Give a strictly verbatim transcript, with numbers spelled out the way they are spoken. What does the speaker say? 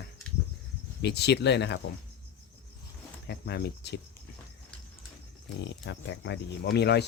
มิดชิดเลยนะครับผม แพ็คมามิดชิด นี่ครับแพ็คมาดีบ่มีรอย